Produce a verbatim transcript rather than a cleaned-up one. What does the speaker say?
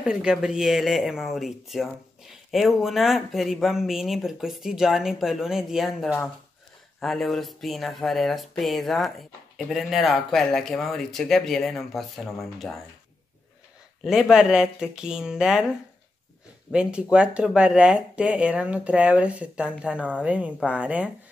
Per Gabriele e Maurizio e una per i bambini per questi giorni, poi lunedì andrò all'Eurospin a fare la spesa e prenderò quella che Maurizio e Gabriele non possono mangiare. Le barrette Kinder, ventiquattro barrette, erano tre euro e settantanove mi pare.